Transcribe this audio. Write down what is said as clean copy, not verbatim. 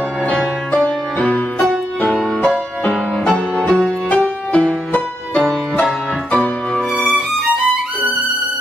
(no speech)